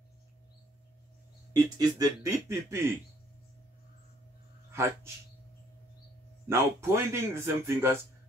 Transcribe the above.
It is the DPP Haji now pointing the same fingers.